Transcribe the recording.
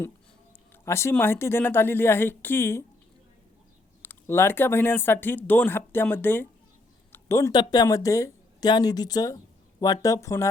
अशी माहिती देण्यात आलेली आहे की लाडक्या बहिणांसाठी दोन हप्त्यामध्ये, दोन टप्प्यामध्ये त्या निधीचं वाटप होणार.